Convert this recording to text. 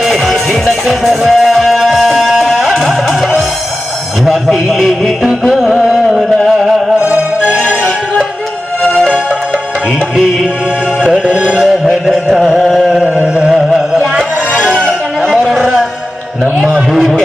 ನಿನ್ನ ಕದರ ಜ್ವಾಕಿಲಿ ಹಿಡುಗೋರ ಗಿಡ್ಡಿ ಕಡಲ ಹಣತಾರ. ನಮ್ಮ ಹುಡುಗ.